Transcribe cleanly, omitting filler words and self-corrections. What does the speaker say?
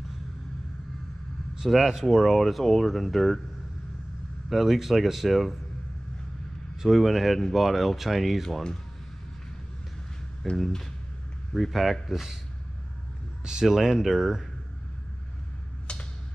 So that's wore out. It's older than dirt. That leaks like a sieve. So we went ahead and bought a Chinese one and repacked this cylinder.